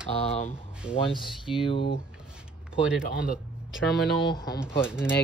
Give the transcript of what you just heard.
Once you put it on the terminal, I'm put